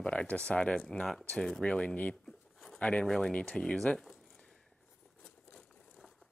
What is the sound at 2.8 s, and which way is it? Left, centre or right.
Speech, left.